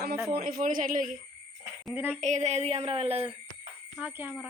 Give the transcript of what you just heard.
Phone സൈഡിൽ വെക്ക്. എന്തിനാ? ഏത് ക്യാമറ നല്ലത്? ആ ക്യാമറ.